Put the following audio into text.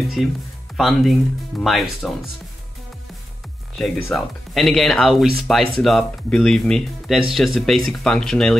Funding milestones. Check this out. And again, I will spice it up, believe me. That's just the basic functionality.